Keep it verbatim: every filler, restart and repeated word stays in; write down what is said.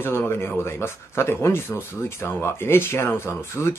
どうもおはようございます。さて本日の鈴木さんはエヌエイチケーアナウンサーの鈴木。